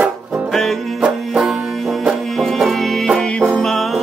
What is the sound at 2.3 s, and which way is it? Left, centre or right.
Music, centre.